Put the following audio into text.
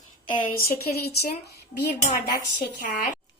Şekeri için bir bardak şeker.